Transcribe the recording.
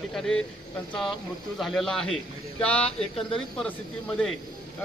ठिकाणी त्यांचा मृत्यू झालेला आहे. त्या एकंदरीत परिस्थितीमध्ये.